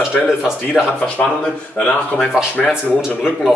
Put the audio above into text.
Stelle, fast jeder hat Verspannungen. Danach kommen einfach Schmerzen im unteren Rücken.